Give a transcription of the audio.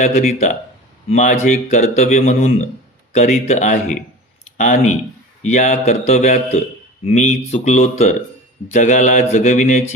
करिता माझे कर्तव्य म्हणून करीत आहे आणि या कर्तव्यात मी चुकलो तर जगाला जगविण्याची.